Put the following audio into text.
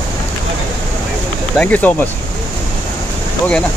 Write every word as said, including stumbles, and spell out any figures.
Thank you so much. हो गया ना?